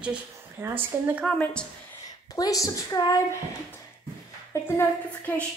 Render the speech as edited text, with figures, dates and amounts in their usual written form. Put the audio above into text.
Just ask in the comments. Please subscribe, hit the notification.